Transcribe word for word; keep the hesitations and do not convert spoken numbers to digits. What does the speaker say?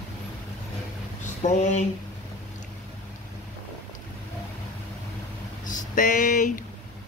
Stay. Stay.